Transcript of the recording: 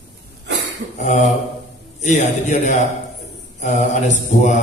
Iya, jadi ada sebuah.